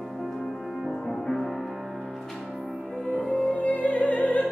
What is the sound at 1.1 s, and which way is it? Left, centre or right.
Music, centre.